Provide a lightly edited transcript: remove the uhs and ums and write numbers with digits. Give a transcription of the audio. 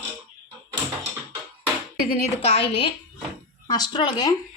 ಇದೀನಿ, ಇದು ಕಾಯಿಲಿ. ಅಷ್ಟರೊಳಗೆ.